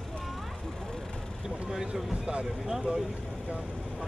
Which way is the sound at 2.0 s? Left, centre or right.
Centre.